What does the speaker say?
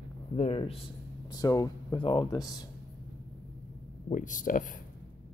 So with all this weight stuff,